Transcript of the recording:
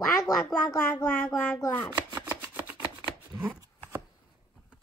Wag, wag, wag, wag, wag, wag, wag.